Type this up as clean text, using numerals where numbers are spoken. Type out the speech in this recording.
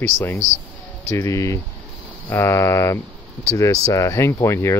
Slings to this hang point here.